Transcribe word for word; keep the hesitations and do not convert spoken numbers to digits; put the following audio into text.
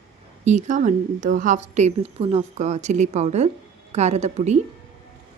ಈಗ ಒಂದು half table spoon of chilli powder, ಖಾರದ ಪುಡಿ.